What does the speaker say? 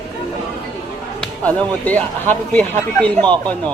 Alam mo, te, happy, happy feel mo ako, no?